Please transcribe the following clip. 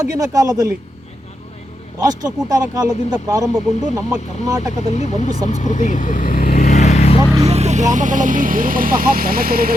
ಆಗಿನ ಕಾಲದಲ್ಲಿ ರಾಷ್ಟ್ರಕೂಟರ ಕಾಲದಿಂದ ಪ್ರಾರಂಭಗೊಂಡು ನಮ್ಮ ಕರ್ನಾಟಕದಲ್ಲಿ ಒಂದು ಸಂಸ್ಕೃತಿ ಇತ್ತು. ಪ್ರತಿಯೊಂದು ಗ್ರಾಮಗಳಲ್ಲಿ ಇರುವಂತಹ ದನಕರುಗಳ.